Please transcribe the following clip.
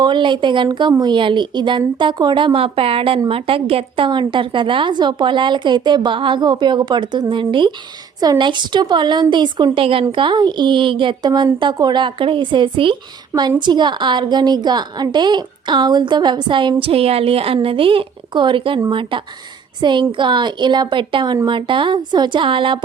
కోళ్ళు అయితే కనుక ముయ్యాలి. ఇదంతా కూడా మా పేడ అనమాట, గెత్తం అంటారు కదా. సో పొలాలకైతే బాగా ఉపయోగపడుతుందండి. సో నెక్స్ట్ పొలం తీసుకుంటే కనుక ఈ గెత్తమంతా కూడా అక్కడ వేసేసి మంచిగా ఆర్గానిక్గా అంటే ఆవులతో వ్యవసాయం చేయాలి అన్నది కోరిక అనమాట. సో ఇంకా ఇలా పెట్టామన్నమాట. సో చాలా.